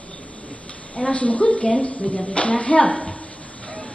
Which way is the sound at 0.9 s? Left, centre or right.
Left.